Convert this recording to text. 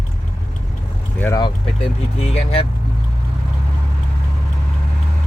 เดี๋ยวเราไปเติมพีทีกันครับ